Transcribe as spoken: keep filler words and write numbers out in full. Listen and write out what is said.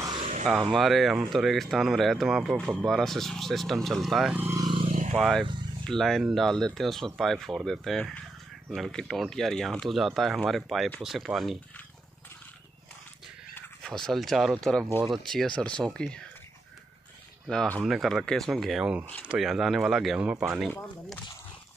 हमारे हम तो रेगिस्तान में रहते, वहाँ पर फव्वारा सिस्टम चलता है, पाइप लाइन डाल देते हैं, उसमें पाइप फोड़ देते हैं नल की टोंटी। यार यहाँ तो जाता है हमारे पाइपों से पानी। फसल चारों तरफ बहुत अच्छी है सरसों की। हमने कर रखे इसमें गेहूँ, तो यहाँ जाने वाला गेहूँ में पानी।